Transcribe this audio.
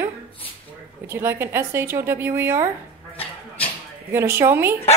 Would you like an S-H-O-W-E-R? You going to show me?